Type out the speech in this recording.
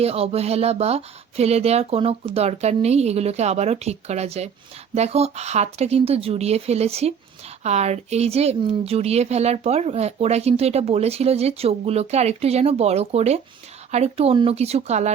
অবহেলা বা ফেলে দেওয়ার কোনো দরকার নেই, এগুলোকে আবারও ঠিক করা যায়। দেখো হাতটা কিন্তু জুড়িয়ে ফেলেছি। আর এই যে জুড়িয়ে ফেলার পর ওরা কিন্তু এটা বলেছিল যে চোখগুলোকে আরেকটু যেন বড় করে আর একটু অন্য কিছু কালার।